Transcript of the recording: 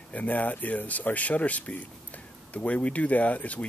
And that is our shutter speed. The way we do that is we